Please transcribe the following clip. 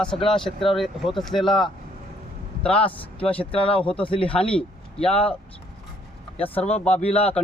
हा सगळा शेतकऱ्यावर होत असलेला त्रास किंवा शेतकऱ्याला होत असलेली हानी या सर्व बाबीला.